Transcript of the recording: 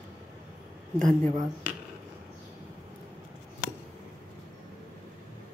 धन्यवाद।